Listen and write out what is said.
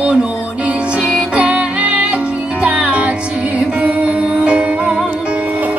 ものにしてきた自分。